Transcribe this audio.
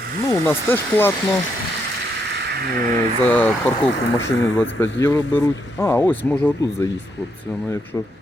Ну, у нас теж платно. За парковку машини 25 євро беруть. А, ось, може, отут заїзд, хлопці. Ну, якщо.